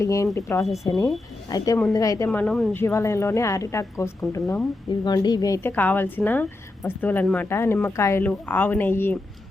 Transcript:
ఏంటి ప్రాసెస్ అని. అయితే ముందుగా అయితే మనం శివాలయంలోనే అరిటాకు కోసుకుంటున్నాం. ఇదిగోండి, ఇవి అయితే కావాల్సిన వస్తువులు అనమాట. నిమ్మకాయలు, ఆవు నెయ్యి.